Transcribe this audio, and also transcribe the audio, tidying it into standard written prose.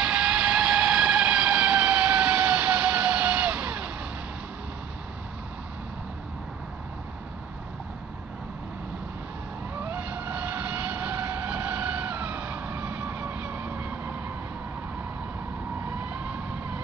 (no speech)